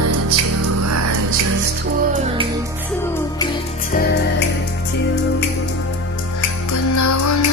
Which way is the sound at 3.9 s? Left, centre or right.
Left.